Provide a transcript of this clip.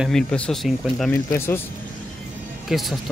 3.000 pesos, 50.000 pesos. Quesos.